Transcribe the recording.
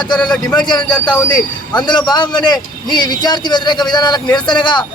ఆధ్వర్యంలో డిమాండ్ చేయడం జరుగుతూ ఉంది. అందులో భాగంగానే నీ విద్యార్థి వ్యతిరేక విధానాలకు నిరసనగా.